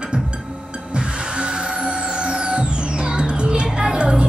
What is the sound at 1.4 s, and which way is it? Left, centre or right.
Music, right.